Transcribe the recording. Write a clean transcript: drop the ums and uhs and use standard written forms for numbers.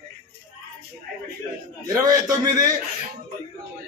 29.